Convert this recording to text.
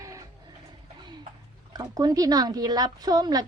ขอบคุณพี่น้องที่รับชมและ